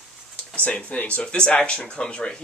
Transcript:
Same thing. So if this action comes right